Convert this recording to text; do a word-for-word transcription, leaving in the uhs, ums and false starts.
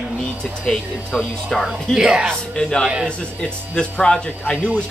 You need to take until you start. You Yeah. know? And uh, Yeah. this is it's this project I knew was.